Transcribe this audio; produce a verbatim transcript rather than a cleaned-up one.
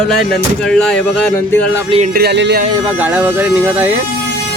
आहे नंदीगडला. हे बघा, नंदीगडला आपली एंट्री झालेली आहे. हे बघा, गाड्या वगैरे निघत आहे.